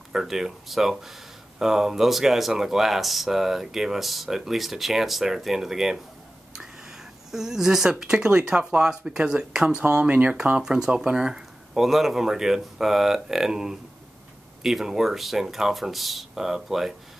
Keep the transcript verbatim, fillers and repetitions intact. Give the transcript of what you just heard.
Or do. So um, those guys on the glass uh, gave us at least a chance there at the end of the game. Is this a particularly tough loss because it comes home in your conference opener? Well, none of them are good, uh, and even worse in conference uh, play.